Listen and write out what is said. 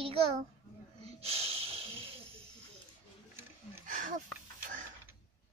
ఇదిగో.